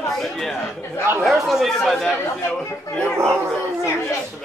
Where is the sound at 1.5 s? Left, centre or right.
Centre.